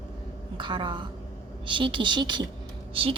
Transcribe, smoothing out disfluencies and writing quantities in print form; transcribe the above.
가라. 시키 시키. 시키.